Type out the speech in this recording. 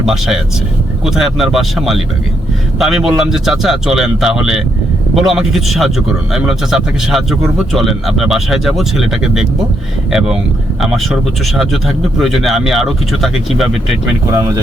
বাসায় আছে। কোথায় আপনার বাসা? মালিবাগে। তো আমি বললাম যে চাচা চলেন তাহলে, বলো আমাকে কিছু সাহায্য করুন। আমি বললাম চাচা আপনাকে সাহায্য করব, চলেন আপনার বাসায় যাব, ছেলেটাকে দেখব এবং আমার সর্বোচ্চ সাহায্য থাকবে, প্রয়োজনে আমি আরও কিছু তাকে কিভাবে ট্রিটমেন্ট করানো যায়।